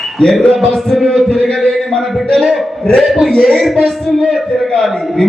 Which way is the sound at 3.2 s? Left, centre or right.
Centre.